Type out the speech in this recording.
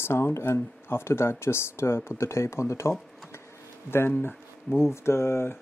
Sound, and after that just put the tape on the top. Then move the